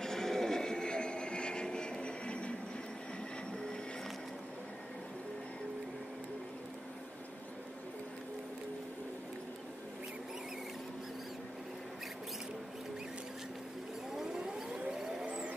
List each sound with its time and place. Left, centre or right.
0.0 s vehicle: centre
14.1 s civil defense siren: centre